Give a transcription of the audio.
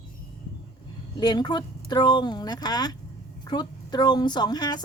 เหรียญครุฑตรงนะคะ ครุฑตรง